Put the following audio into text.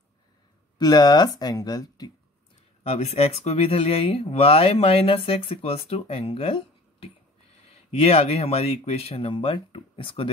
plus angle T। अब इस x को भी इधर ले आइए, y minus x equals to angle T। ये आ गई हमारी इक्वेशन नंबर 2। इसको।